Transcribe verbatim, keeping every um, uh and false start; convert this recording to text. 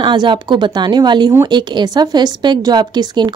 आज आपको बताने वाली हूँ एक ऐसा फेस पैक जो आपकी स्किन।